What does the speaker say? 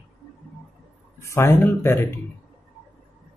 Final parity.